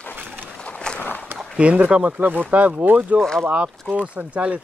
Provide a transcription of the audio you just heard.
केंद्र का मतलब होता है वो जो अब आपको संचालित।